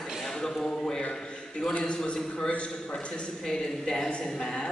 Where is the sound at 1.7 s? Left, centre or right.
Left.